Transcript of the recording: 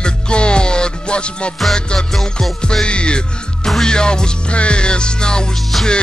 The guard, watch my back, I don't go fed. 3 hours past, now it's check.